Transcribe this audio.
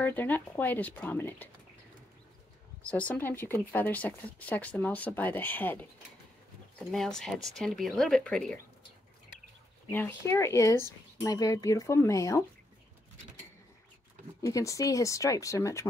They're not quite as prominent. So sometimes you can feather sex them also by the head. The male's heads tend to be a little bit prettier. Now here is my very beautiful male. You can see his stripes are much more